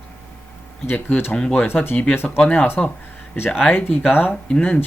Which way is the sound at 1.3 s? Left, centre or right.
Centre.